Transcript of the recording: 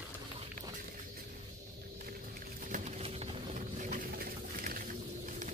(no speech)